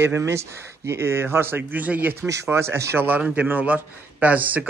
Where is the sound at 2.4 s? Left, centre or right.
Right.